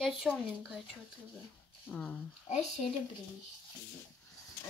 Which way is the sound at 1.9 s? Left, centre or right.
Centre.